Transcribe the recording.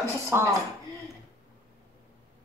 This is so messy.